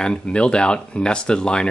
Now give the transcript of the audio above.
Milled out nested liner.